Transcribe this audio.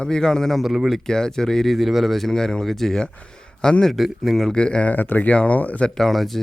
അപ്പോൾ ഈ കാണുന്ന നമ്പറിൽ വിളിക്കുക, ചെറിയ രീതിയിൽ വിലപേശലും കാര്യങ്ങളൊക്കെ ചെയ്യുക. എന്നിട്ട് നിങ്ങൾക്ക് എത്രയ്ക്കാണോ സെറ്റാവണമെന്ന് വെച്ച്.